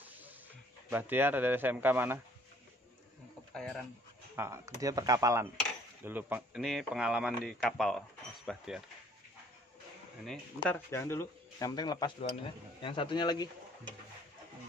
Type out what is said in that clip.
Bahtiar dari SMK mana? Pelayaran. Ah, dia perkapalan. Dulu ini pengalaman di kapal Mas Bahtiar. Ini ntar jangan dulu. Yang penting lepas duluan ya. Yang satunya lagi.